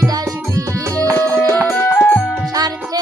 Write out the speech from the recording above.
ডাস্টবিনে। স্বার্থে।